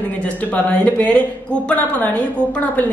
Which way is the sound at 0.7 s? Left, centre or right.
Centre.